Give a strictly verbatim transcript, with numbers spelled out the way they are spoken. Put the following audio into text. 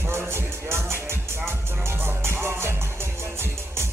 Person,